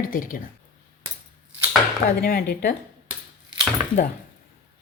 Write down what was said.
എടുത്തിരിക്കുന്നത്. അപ്പോൾ അതിന് വേണ്ടിയിട്ട് ഇതാ.